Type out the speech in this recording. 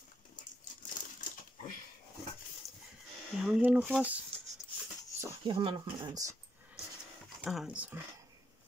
Wir haben hier noch was. So, hier haben wir noch mal eins. Also.